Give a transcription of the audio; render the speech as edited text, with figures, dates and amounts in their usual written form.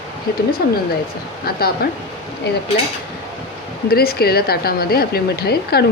हे तुम्ही समजून जायचं. आता आपण आपल्या ग्रीस केलेल्या ताटामध्ये आपली मिठाई काढून.